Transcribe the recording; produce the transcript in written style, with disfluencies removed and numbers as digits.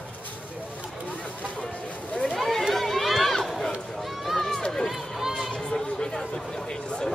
And then you start reading, and you read the pages so.